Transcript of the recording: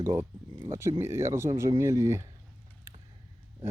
Znaczy, ja rozumiem, że mieli.